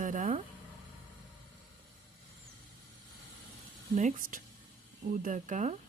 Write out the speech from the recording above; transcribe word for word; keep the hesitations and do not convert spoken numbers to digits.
Next ಉದಕ.